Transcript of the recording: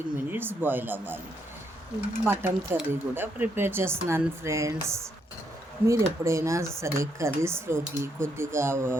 Minutes boil అవ్వాలి. Mutton curry కూడా prepare చేస్తున్నాను ఫ్రెండ్స్. మీరు ఎప్పుడైనా సరే కర్రీస్లోకి కొద్దిగా.